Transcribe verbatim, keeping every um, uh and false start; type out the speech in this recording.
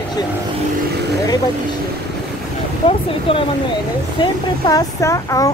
Ribadisce. Corso Vittorio Emanuele sempre passa a.